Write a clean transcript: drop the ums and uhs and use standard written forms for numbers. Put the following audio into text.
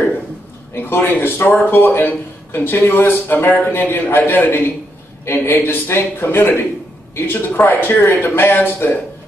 Including historical and continuous American Indian identity in a distinct community. Each of the criteria demands that